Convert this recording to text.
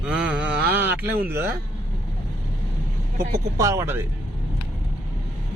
అట్లే ఉంది కదా, కుప్ప కుప్ప పడ్డది.